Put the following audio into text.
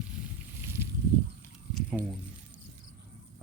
นู่น